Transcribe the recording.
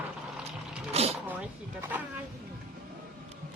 หอยขี้กระต่าย